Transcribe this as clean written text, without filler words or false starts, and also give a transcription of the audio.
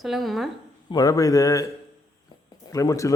சொல்லுங்கம்மா. மழை பெய்யுது, கிளைமேட்.